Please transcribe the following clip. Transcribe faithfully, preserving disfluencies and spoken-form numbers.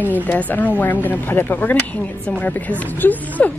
I need this. I don't know where I'm gonna put it, but we're gonna hang it somewhere because it's just so